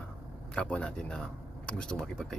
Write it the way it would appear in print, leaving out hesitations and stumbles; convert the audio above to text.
kapwa natin na gustong makipagkaibigan.